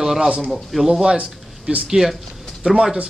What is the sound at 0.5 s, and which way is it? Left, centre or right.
Speech, centre.